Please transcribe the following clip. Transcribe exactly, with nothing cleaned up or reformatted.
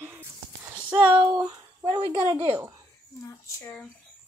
So, what are we gonna do? Not sure.